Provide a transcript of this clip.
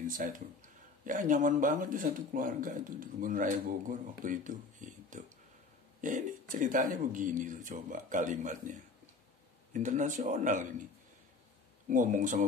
Inside. Ya nyaman banget tuh satu keluarga itu di Kebun Raya Bogor waktu itu. Gitu. Ya ini ceritanya begini tuh, coba kalimatnya. Internasional ini. Ngomong sama